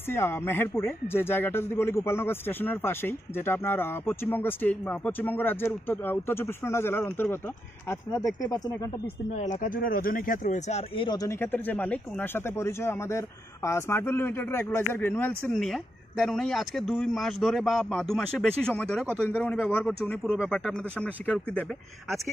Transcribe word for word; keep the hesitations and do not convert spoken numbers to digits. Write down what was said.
মেহেরপুরে যে জায়গাটা যদি বলি গোপালনগর স্টেশনের পাশেই, যেটা আপনার পশ্চিমবঙ্গ স্টেট পশ্চিমবঙ্গ রাজ্যের উত্তর উত্তর চব্বিশ পরগনা জেলার অন্তর্গত। আপনারা দেখতেই পাচ্ছেন এখানটা বিস্তীর্ণ এলাকা জুড়ে রজনী ক্ষেত রয়েছে। আর এই রজনী ক্ষেত্রের যে মালিক, ওনার সাথে পরিচয় আমাদের স্মার্ট লিমিটেডের রেগুলাইজার গ্রেনুয়েলস নিয়ে। দেন উনি আজকে দুই মাস ধরে বা দু মাসের বেশি সময় ধরে কতদিন ধরে উনি ব্যবহার করছে, উনি পুরো ব্যাপারটা আপনাদের সামনে স্বীকারোক্তি দেবে আজকে।